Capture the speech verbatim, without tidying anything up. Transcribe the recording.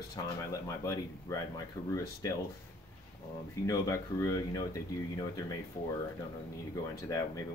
Time I let my buddy ride my Korua Stealth. Um, if you know about Korua, you know what they do, you know what they're made for. I don't need to go into that. Maybe.